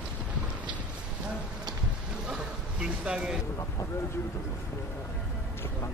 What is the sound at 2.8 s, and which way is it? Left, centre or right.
Speech, centre.